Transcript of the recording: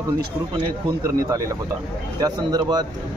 निष्कृपणे खून करण्यात आलेला होता. त्या संदर्भात.